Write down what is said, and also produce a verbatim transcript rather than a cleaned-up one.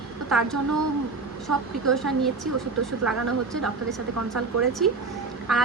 তো তার জন্য সব প্রিকশন নিয়েছি, ওষুধ টষুধ লাগানো হচ্ছে, ডক্টরের সাথে কনসাল্ট করেছি। আর।